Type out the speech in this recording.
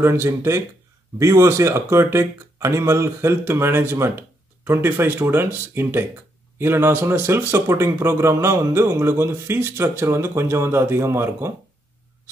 Students intake. BOC Aquatic Animal Health Management 25 students intake. இதில் நான் சொன்ன செல்ஃப் supporting ப்ரோக்ராம்னா வந்து உங்களுக்கு வந்து ஃபீஸ் ஸ்ட்ரக்சர் வந்து கொஞ்சம் வந்து அதிகமாக இருக்கும்.